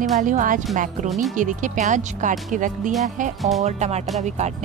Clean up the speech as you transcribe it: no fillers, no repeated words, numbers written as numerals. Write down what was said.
वाली हूँ आज मैक्रोनी। ये देखिए प्याज काट के रख दिया है और टमाटर अभी काटने।